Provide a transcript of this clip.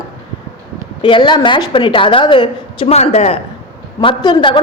எல்லாம் மேஷ் பண்ணிட்டேன். அதாவது சும்மா அந்த மத்து இருந்தால் கூட.